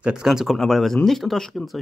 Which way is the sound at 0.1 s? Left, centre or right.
Centre.